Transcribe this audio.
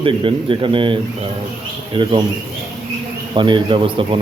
দেখবেন যেখানে এরকম পানির ব্যবস্থাপনা।